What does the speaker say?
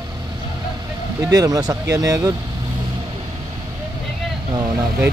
Pwede ra man sakyan niya gud. Oh, na.